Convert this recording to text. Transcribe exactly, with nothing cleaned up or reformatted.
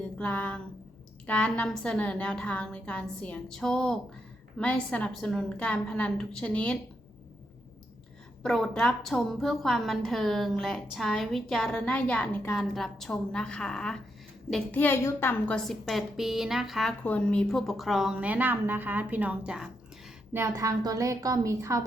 อกลาง การนำเสนอแนวทางในการเสี่ยงโชค ไม่สนับสนุนการพนันทุกชนิด โปรดรับชมเพื่อความบันเทิงและใช้วิจารณญาณในการรับชมนะคะ เด็กที่อายุต่ำกว่า สิบแปด ปีนะคะ ควรมีผู้ปกครองแนะนำนะคะ พี่น้องจาก แนวทางตัวเลขก็มีเข้า